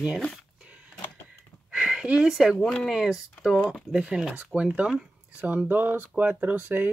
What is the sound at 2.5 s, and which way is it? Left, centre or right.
Speech, centre.